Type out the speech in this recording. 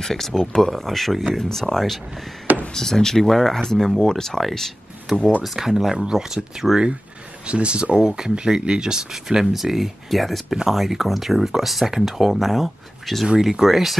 Fixable, but I'll show you inside. So essentially where it hasn't been watertight, the water's kind of like rotted through. So this is all completely just flimsy. Yeah, there's been ivy going through. We've got a second hole now, which is really great.